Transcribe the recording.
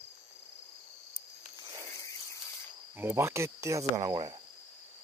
モバケってやつだな、これ。